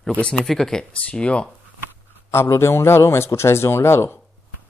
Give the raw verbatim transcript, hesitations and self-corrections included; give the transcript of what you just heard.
Lo que significa que si yo hablo de un lado, me escucháis de un lado.